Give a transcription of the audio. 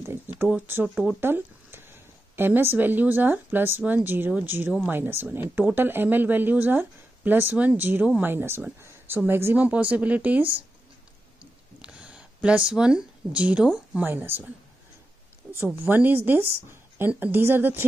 So total MS values are plus 1, 0, 0, minus 1, and total ML values are plus 1, 0, minus 1. So maximum possibility is plus 1, 0, minus 1. So 1 is this, and these are the three.